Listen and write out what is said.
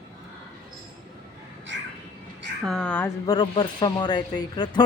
हां, आज बरोबर समोर आहे तो इकडं.